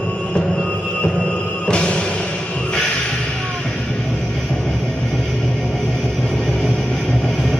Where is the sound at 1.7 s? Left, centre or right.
Centre.